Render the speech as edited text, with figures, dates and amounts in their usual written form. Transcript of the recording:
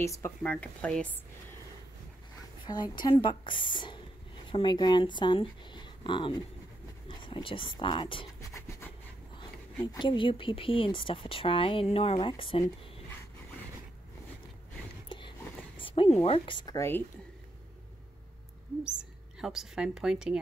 Facebook Marketplace for like 10 bucks for my grandson. So I just thought I'd give UPP and stuff a try and Norwex, and swing works great. Oops. Helps if I'm pointing